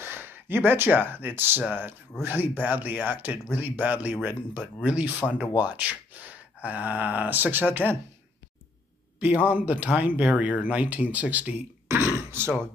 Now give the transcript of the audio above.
You betcha. It's really badly acted, really badly written, but really fun to watch. 6 out of 10. Beyond the Time Barrier, 1960. So